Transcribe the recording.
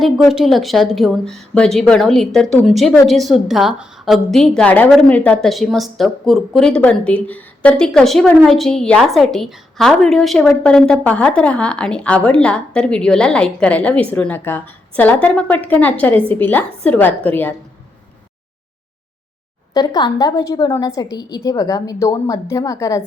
गोष्टी लक्षात घेऊन भजी बनवली तर तुमची भजीसुद्धा अगदी गाड्यावर मिळतात तशी मस्त कुरकुरीत बनतील. तर ती कशी बनवायची यासाठी हा व्हिडिओ शेवटपर्यंत पाहत राहा आणि आवडला तर व्हिडिओला लाईक करायला विसरू नका. चला तर मग पटकन आजच्या रेसिपीला सुरुवात करूयात. तर कांदा भजी बनवण्यासाठी इथे बघा, मी दोन मध्यम आकाराचे